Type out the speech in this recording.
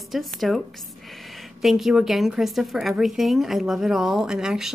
Krista Stokes. Thank you again, Krista, for everything. I love it all. I'm actually